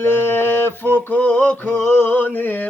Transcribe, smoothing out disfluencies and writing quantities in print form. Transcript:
Fukukuni.